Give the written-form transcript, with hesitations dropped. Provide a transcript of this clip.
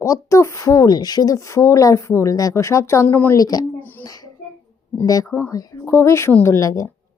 কত ফুল, শুধু ফুল আর ফুল। দেখো সব চন্দ্রমল্লিকা, দেখো খুবই সুন্দর লাগে।